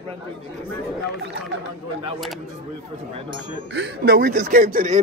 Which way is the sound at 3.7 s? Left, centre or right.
Right.